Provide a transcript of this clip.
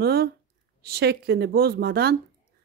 Şeklini bozmadan.